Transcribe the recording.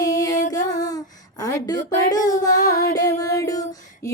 అడ్డుపడువాడెవడు?